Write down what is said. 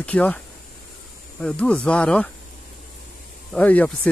Aqui, ó. Olha, duas varas, ó. Aí, ó, pra vocês.